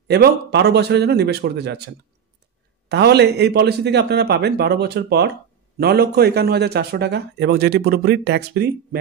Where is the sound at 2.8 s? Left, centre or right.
Right.